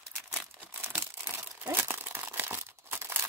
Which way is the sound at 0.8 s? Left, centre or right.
Right.